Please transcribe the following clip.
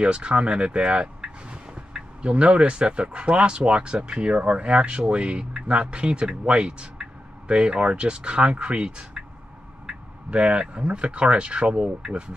Commented that you'll notice that the crosswalks up here are actually not painted white. They are just concrete. That I wonder if the car has trouble with